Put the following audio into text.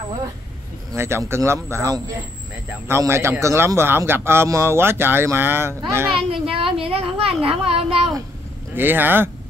Mẹ chồng cưng lắm phải không? Mẹ chồng không, mẹ chồng cưng lắm, bữa hổm gặp ôm quá trời mà. Có anh thì sao ôm vậy đó, không có anh là không có ôm đâu. Vậy hả?